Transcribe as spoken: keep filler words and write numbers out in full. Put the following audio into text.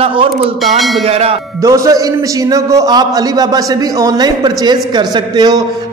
और मुल्तान वगैरह। दोस्तों, इन मशीनों को आप अलीबाबा से भी ऑनलाइन परचेज कर सकते हो।